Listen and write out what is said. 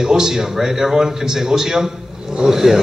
Osium, right? Everyone can say Osium? Osium.